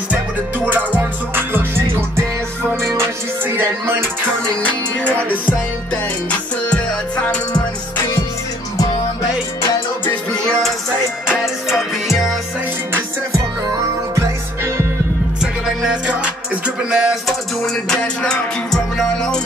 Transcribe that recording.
Step with to do what I want to. Look, she gon' dance for me when she see that money coming in. You want the same thing, just a little time and money spent. Sitting Bombay, that little bitch Beyonce. That is for Beyonce, she just sent from the wrong place. Take it like NASCAR, it's gripping the asphalt, doing the dash now. Keep rubbing all on.